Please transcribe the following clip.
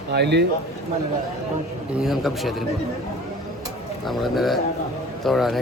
അതിൽ ഇനി നമുക്ക് അഭിഷേകത്തിന് പോകാം. നമ്മളിന്നലെ തൊഴാനായിട്ട്.